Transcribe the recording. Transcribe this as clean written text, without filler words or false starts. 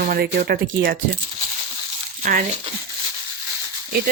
তোমাদেরকে ওটাতে কি আছে। আর এটা।